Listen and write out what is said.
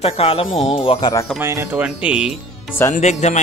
కాలము ఒక రకమైనటువంటి సందిగ్ధమైన.